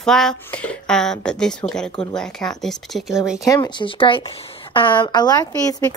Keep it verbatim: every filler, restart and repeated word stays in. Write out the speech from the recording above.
Fire, um, but this will get a good workout this particular weekend, which is great. Um, I like these because